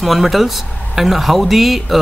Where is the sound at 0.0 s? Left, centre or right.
Centre.